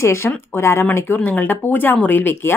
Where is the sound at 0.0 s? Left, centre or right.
Left.